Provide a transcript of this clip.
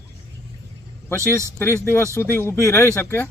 25-30 દિવસ સુધી ઊભી રહી શકે.